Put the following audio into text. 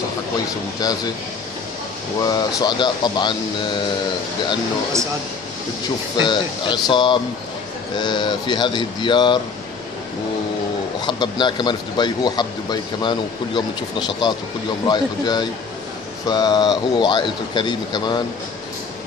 صحة كويسة وممتازة، وسعداء طبعا بأنه تشوف عصام في هذه الديار، وحببناه كمان في دبي، هو حب دبي كمان، وكل يوم نشوف نشاطات وكل يوم رايح وجاي، فهو وعائلته الكريمة كمان.